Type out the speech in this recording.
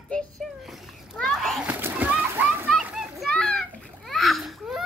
The shark. Mommy, I want to fight the shark.